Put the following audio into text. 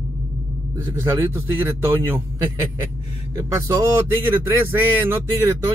Dice que saluditos, Tigre Toño. ¿Qué pasó, Tigre 13? No Tigre Toño.